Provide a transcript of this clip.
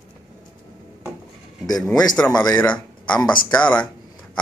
de nuestra madera, ambas caras.